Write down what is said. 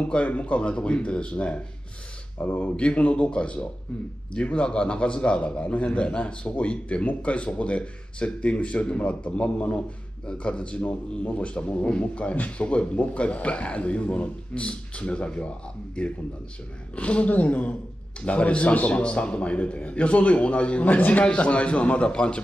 一回同じとこ行ってですね、岐阜のどっかですよ、岐阜だか中津川だかあの辺だよね、そこ行ってもう一回そこでセッティングしておいてもらったまんまの形の戻したものをもう一回そこへもう一回バーンとユンボの爪先は入れ込んだんですよね。その時のだからスタントマン入れてね。いや、その時同じ人がまたパンチ。